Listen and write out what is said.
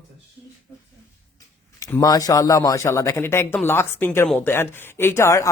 মাশাআল্লাহ মাশাআল্লাহ, দেখেন এটা একদম লাক্স পিঙ্কের মধ্যে। এন্ড এইটার।